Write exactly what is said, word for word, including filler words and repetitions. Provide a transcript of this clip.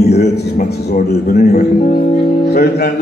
Hurts as much as I do, but anyway. So, uh,